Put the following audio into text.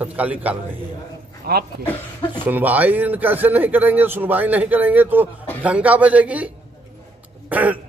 तत्कालिक कारण नहीं है। आप सुनवाई कैसे नहीं करेंगे? सुनवाई नहीं करेंगे तो डंका बजेगी।